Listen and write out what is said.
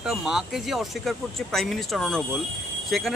মাকে যে অস্বীকার করছে prime minister honourable, সেখানে।